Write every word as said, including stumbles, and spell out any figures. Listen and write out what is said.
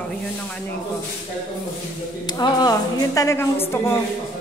Yun ang ano ko. Oo, yun talagang gusto ko.